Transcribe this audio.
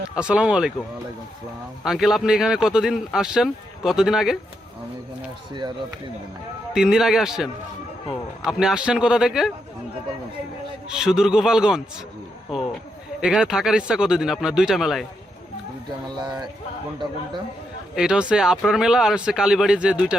আসসালামু আলাইকুম। ওয়ালাইকুম আসসালাম। আঙ্কেল, আপনি এখানে কতদিন আসছেন? কতদিন আগে? আমি এখানে আসছি আরো 3 দিন আগে। 3 দিন আগে আসছেন। ও, আপনি আসছেন কোথা থেকে? আমি গোপালগঞ্জ থেকে আসছি। সুদূর গোপালগঞ্জ। ও, এখানে থাকার ইচ্ছা কতদিন আপনার দুইটা মেলায়? দুইটা মেলায় কোনটা কোনটা? এটা হচ্ছে আপনার মেলা আর হচ্ছে কালীবাড়ির যে দুইটা।